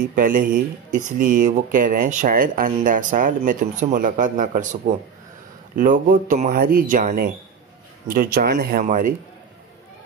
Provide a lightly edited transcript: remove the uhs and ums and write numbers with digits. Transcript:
पहले ही, इसलिए वो कह रहे हैं शायद आइंदा साल मैं तुमसे मुलाकात ना कर सकूं। लोगों तुम्हारी जानें, जो जान है हमारी।